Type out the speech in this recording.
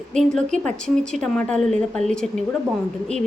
దీంట్లోకి పచ్చిమిర్చి, టమాటాలు లేదా పల్లి చట్నీ కూడా బాగుంటుంది. ఈ